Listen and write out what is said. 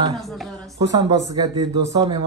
خصوصا باز که دوستا.